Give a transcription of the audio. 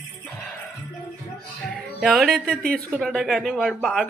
ఎవడైతే తీసుకున్నాడో కానీ వాడు బాగా.